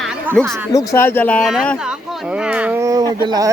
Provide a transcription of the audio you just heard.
ลูกชายจะลานะ สองคนค่ะ เออ ไม่เป็นไร